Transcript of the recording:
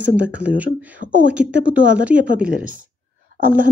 Da kılıyorum. O vakitte bu duaları yapabiliriz. Allah'ın.